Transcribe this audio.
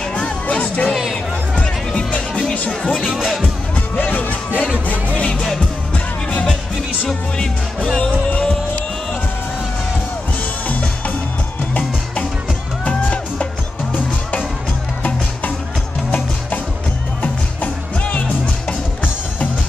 واش تاني؟ حبيبي حبيبي شوفوا لي مالو مالو مالو، قولوا لي مالو. حبيبي حبيبي شوفوا لي.